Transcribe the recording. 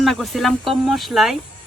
রান্না করছিলাম কম মশলায়।